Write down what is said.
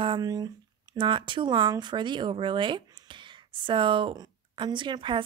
not too long for the overlay. So I'm just going to press